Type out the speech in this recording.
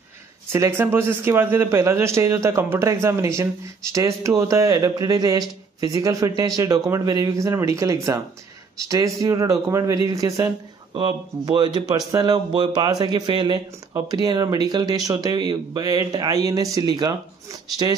Selection process की बात करें तो पहला जो स्टेज होता है computer examination, stage 2 होता है adaptability test, physical fitness, document verification, medical exam. Stage 3 होता है डॉक्यूमेंट वेरिफिकेशन, जो पर्सनल है वो पास है कि फेल है, और pre annual medical test होते हैं eight INS Chilika. Stage